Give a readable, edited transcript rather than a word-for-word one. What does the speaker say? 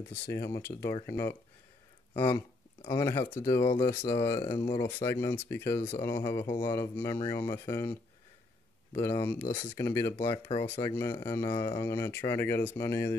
To see how much it darkened up. I'm gonna have to do all this in little segments because I don't have a whole lot of memory on my phone. But this is gonna be the Blackpearl segment, and I'm gonna try to get as many of